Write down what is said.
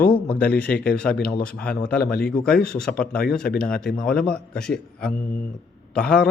Magdalisay kayo, sabi ng Allah subhanahu wa ta'ala, maligo kayo. So sapat na yun, sabi ng ating mga ulama, kasi ang tahara.